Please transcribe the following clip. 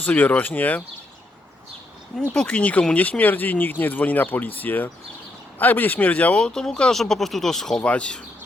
Sobie rośnie. Póki nikomu nie śmierdzi, nikt nie dzwoni na policję. A jak będzie śmierdziało, to każą po prostu to schować.